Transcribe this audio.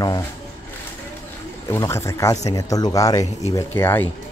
Uno refrescarse en estos lugares y ver qué hay.